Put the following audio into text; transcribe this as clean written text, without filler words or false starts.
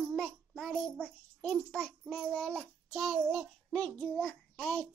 Mariba, Impa, Mewela, Chele, Mijura.